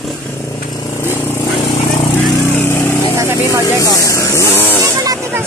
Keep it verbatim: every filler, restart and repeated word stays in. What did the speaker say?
Ay, sasabihin mo, Jeko.